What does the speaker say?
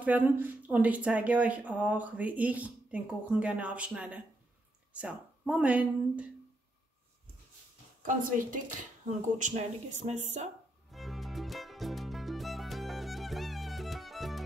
Werden und ich zeige euch auch, wie ich den Kuchen gerne aufschneide. So, Moment. Ganz wichtig, ein gut schneidiges Messer.